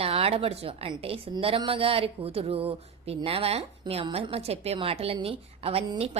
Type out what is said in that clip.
ఆడపడుచు అంటే సుందరమ్మ గారి కూతురు, విన్నావా మీ అమ్మమ్మ చెప్పే మాటలన్నీ? అవన్నీ.